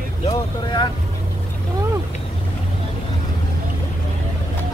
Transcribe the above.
Yo, Torean.